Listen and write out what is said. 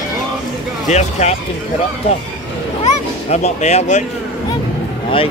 There's Captain Corruptor. I'm up there, look. Aye.